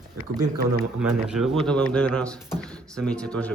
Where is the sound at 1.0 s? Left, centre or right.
Centre.